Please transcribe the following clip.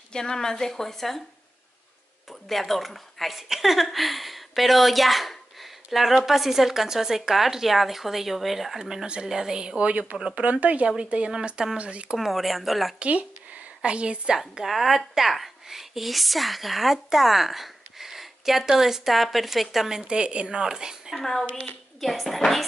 Ya nada más dejo esa de adorno. Ay, sí. Pero ya, la ropa sí se alcanzó a secar. Ya dejó de llover, al menos el día de hoy o por lo pronto. Y ya ahorita ya nada más estamos así como oreándola aquí. Ay, esa gata. Esa gata. Ya todo está perfectamente en orden. Maui ya está lista.